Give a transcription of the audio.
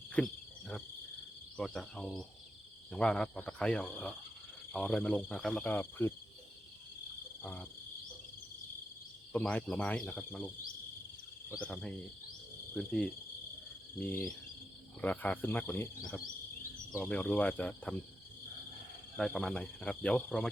ขึ้นนะครับ ก็จะเอา อย่างว่านะครับเอาตะไคร้เอาอะไรมาลงนะครับ แล้วก็พืช ต้นไม้ผลไม้นะครับ มาลง ก็จะทำให้ พื้นที่ มี ราคาขึ้นมากกว่านี้นะครับ ก็ไม่รู้ว่าจะทำได้ประมาณไหนนะครับ เดี๋ยวเรามา